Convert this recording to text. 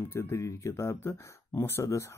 تہِ دلیٖل کِتاب تہٕ مسدس۔